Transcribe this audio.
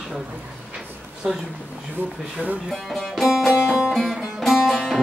Wisa ji bo pêşerojê.